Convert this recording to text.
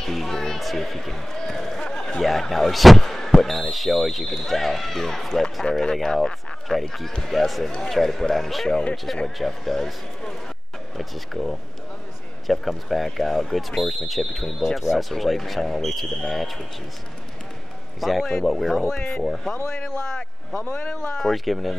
Here and see if he can. Yeah, now he's putting on a show, as you can tell, doing flips and everything else. Try to keep him guessing and try to put on a show, which is what Jeff does, which is cool. Jeff comes back out. Good sportsmanship between both wrestlers, like you saw all the way through the match, which is exactly what we were hoping for. Pummel in and lock. Pummel in and lock. Corey's giving him